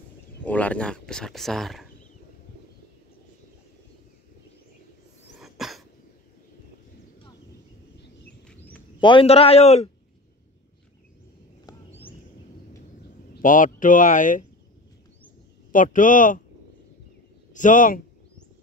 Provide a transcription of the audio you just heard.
Ularnya besar-besar. Poin ora, Ayul. Podo ae. Podo. Zong.